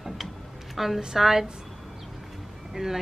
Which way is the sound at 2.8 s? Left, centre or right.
Centre.